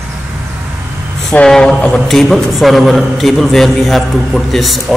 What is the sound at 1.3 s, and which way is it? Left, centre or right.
A man's voice, centre.